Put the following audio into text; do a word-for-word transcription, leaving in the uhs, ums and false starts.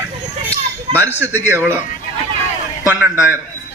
வருஷத்துக்கு எவ்வளோ? பன்னெண்டாயிரம்.